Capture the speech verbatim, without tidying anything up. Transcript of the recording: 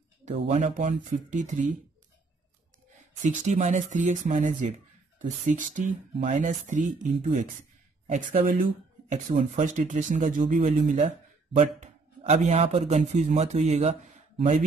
तो one upon fifty three sixty minus three x minus z, तो sixty minus three into x, x का value x one first iteration का जो भी value मिला। But अब यहाँ पर कंफ्यूज मत होइएगा, मैं भी।